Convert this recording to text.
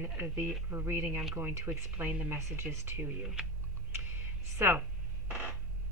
The reading, I'm going to explain the messages to you. So,